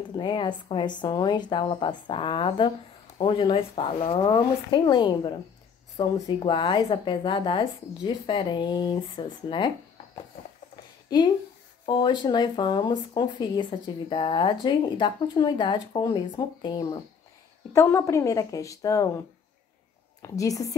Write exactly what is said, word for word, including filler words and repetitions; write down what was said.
Né, as correções da aula passada, onde nós falamos, quem lembra? Somos iguais apesar das diferenças, né? E hoje nós vamos conferir essa atividade e dar continuidade com o mesmo tema. Então, na primeira questão, disse o